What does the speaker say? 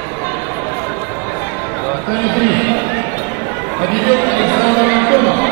Татами 3. Победил Александр Антонов.